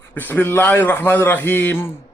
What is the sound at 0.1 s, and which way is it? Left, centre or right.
A man's voice, left.